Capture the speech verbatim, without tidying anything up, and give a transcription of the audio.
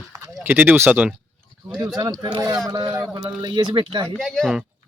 किती दिवसातून? खूप दिवसानंतर आम्हाला बोलायला यश भेटलं आहे. हम्म.